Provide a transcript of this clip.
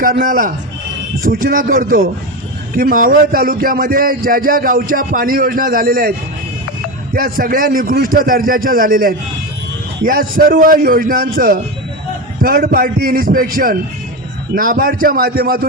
करणाला सूचना करतो की मावळ तालुक्यामध्ये ज्या ज्या गावच्या पाणी योजना झालेल्या आहेत, त्या सगळ्या निकृष्ट दर्जाच्या झालेल्या आहेत. या सर्व योजनांचं third party inspection नाबार्डच्या माध्यमातून.